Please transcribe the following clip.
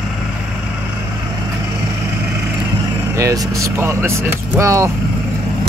Is spotless as well.